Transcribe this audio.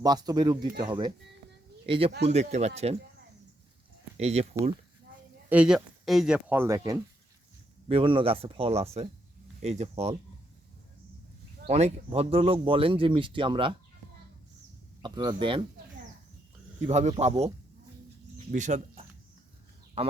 বাস্তবে রূপ দিতে হবে। এই যে ফুল দেখতে পাচ্ছেন, এই যে ফুল, এই যে ফল দেখেন, বিভিন্ন গাছে ফল আছে। এই যে ফল, অনেক ভদ্রলোক বলেন যে মিষ্টি আমরা আপনারা দেন, কিভাবে পাবো বিশদ।